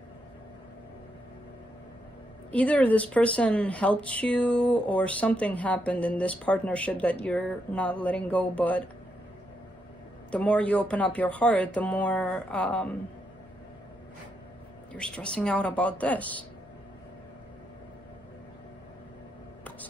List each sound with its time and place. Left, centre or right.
2.5 s speech: centre
10.3 s speech: centre
15.1 s speech: centre